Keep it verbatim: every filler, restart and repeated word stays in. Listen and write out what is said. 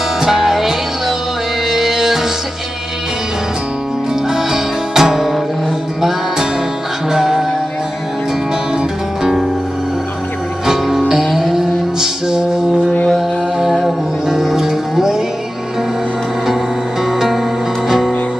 My halo is a part of my crime, and so I will wait.